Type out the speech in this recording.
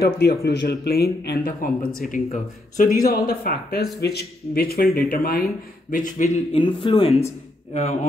Of the occlusal plane and the compensating curve. So these are all the factors which will determine, which will influence on.